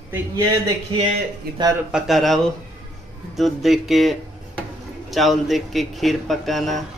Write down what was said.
तो ये देखिए इधर पका रहा हूँ, दूध दे के चावल दे के खीर पकाना।